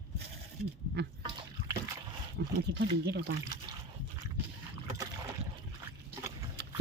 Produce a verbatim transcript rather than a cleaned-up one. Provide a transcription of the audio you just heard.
อืมอ่ะ อ่ะมันสิพอดีอยู่ดอกว่า